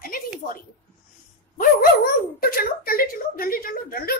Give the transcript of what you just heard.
Anything for you. तो चलो जल्दी चलो जल्दी चलो जल्दी।